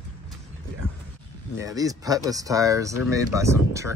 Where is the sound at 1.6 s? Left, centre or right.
Centre.